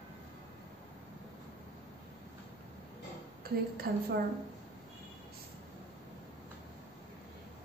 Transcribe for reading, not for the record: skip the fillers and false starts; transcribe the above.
Click Confirm.